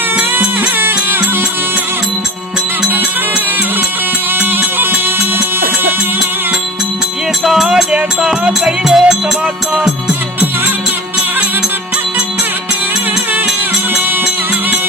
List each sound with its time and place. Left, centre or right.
0.2 s music: right
7.4 s music: centre